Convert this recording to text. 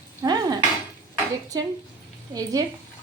হ্যাঁ, দেখছেন এই যে।